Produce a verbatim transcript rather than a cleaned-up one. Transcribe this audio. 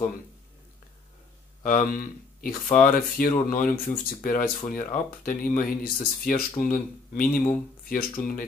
Kommen. Ähm, ich fahre vier Uhr neunundfünfzig bereits von hier ab, denn immerhin ist es vier Stunden Minimum, vier Stunden.